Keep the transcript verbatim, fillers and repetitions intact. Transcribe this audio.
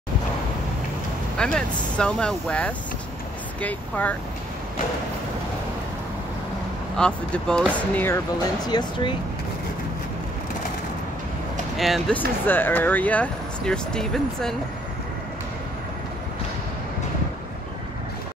I'm at Soma West Skate Park off of Duboce near Valencia Street. And this is the area. It's near Stevenson.